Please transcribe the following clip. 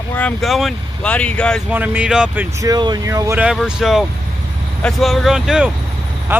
Where I'm going, a lot of you guys want to meet up and chill and you know whatever, so that's what we're going to do. I